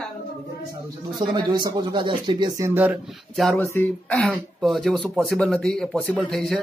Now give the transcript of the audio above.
Result બી સારું છે. દોસ્તો, તમે જોઈ શકો છો કે આજે એસટીપીએસની અંદર 4 વર્ષથી જે વસ્તુ પોસિબલ નથી એ પોસિબલ થઈ છે.